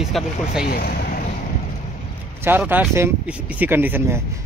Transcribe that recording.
इसका बिल्कुल सही है। चारों टायर सेम इसी कंडीशन में है।